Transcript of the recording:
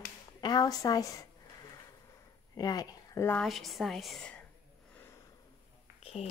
L size, right, large size. Okay.